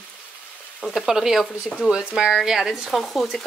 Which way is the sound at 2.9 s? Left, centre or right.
Centre.